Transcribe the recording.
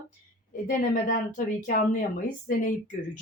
Denemeden tabii ki anlayamayız. Deneyip göreceğiz.